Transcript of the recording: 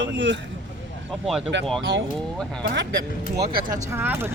มือ ก็พอเจ้าของอยู่ ฟาดแบบหัวกับช้าๆพอ